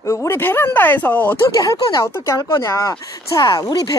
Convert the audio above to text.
우리 베란다에서 어떻게 할 거냐, 어떻게 할 거냐. 자, 우리